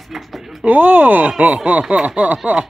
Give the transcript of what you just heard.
Oh!